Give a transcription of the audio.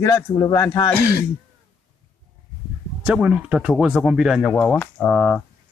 Dzulo pa anthu awiri. Chabwino, tathokoza kwambiri anyakwawa.